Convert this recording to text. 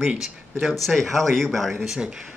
Meet, they don't say, "How are you, Barry?" They say,